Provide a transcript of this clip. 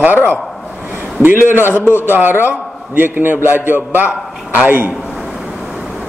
Taharah. Bila nak sebut taharah, dia kena belajar bab air.